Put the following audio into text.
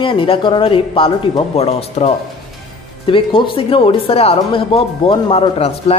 ନିରାକରଣରେ ପାଲଟିବ ବଡ଼ ଅସ୍ତ୍ର। ତେବେ ଖୁବ୍ ଶୀଘ୍ର ଓଡ଼ିଶାରେ ଆରମ୍ଭ ହେବ ବୋନ୍ ମାରୋ transplant.